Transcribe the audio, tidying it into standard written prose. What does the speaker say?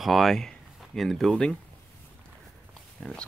High in the building, and it's